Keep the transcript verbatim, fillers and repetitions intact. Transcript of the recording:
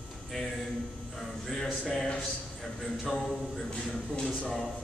And uh, their staffs have been told that we're gonna pull this off.